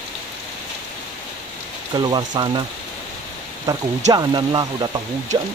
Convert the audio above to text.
Keluar sana. Ntar kehujanan lah, udah tahu hujan.